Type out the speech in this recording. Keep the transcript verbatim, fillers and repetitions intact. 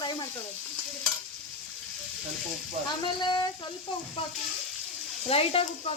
Fry ಮಾಡ್ಕೋಬೇಕು. ಸ್ವಲ್ಪ ಉಪ್ಪು. ಆಮೇಲೆ ಸ್ವಲ್ಪ ಉಪ್ಪು ಹಾಕಿ, ಲೈಟಾಗಿ ಉಪ್ಪು.